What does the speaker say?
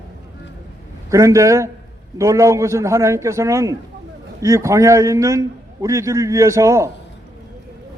그런데 놀라운 것은 하나님께서는 이 광야에 있는 우리들을 위해서.